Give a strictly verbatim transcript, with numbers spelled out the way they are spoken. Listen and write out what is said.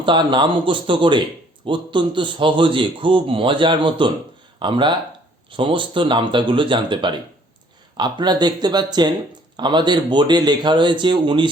তা না মুখস্থ করে অত্যন্ত সহজে খুব মজার মতন আমরা সমস্ত নামতাগুলো জানতে পারি। আপনারা দেখতে পাচ্ছেন, আমাদের বোর্ডে লেখা রয়েছে উনিশ।